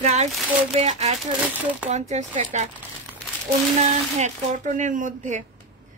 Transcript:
Price পড়বে 1850 টাকা। ওড়না হ্যাঁ কটনের মধ্যে।